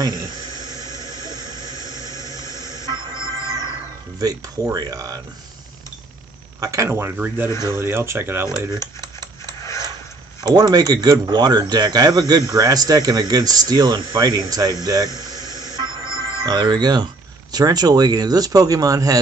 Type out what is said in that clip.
Vaporeon. I kind of wanted to read that ability. I'll check it out later. I want to make a good water deck. I have a good grass deck and a good steel and fighting type deck. Oh, there we go. Torrential Awakening. If this Pokemon